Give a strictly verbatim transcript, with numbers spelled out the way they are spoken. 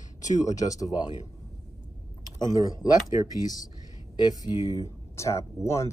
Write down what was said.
to adjust the volume. On the left earpiece, if you tap once,